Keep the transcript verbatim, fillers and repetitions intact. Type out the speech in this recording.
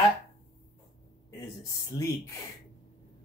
That is sleek.